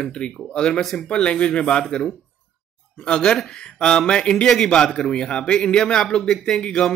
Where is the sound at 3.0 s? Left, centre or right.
Centre.